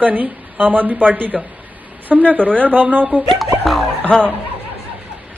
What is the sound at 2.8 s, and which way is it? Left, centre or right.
Speech, right.